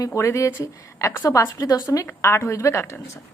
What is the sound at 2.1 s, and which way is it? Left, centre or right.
Speech, left.